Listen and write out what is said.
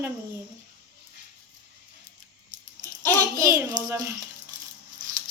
Mı yiyelim? Evet. Yiyelim o zaman.